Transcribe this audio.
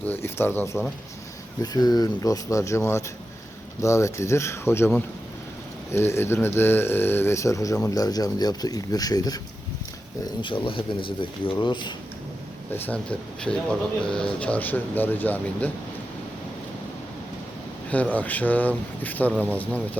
İftardan sonra bütün dostlar, cemaat davetlidir. Hocamın Edirne'de Veysel hocamın Lara Camii'nde yaptığı ilk bir şeydir. İnşallah hepinizi bekliyoruz. Esentepe Çarşı Lara Camii'nde her akşam iftar namazına ve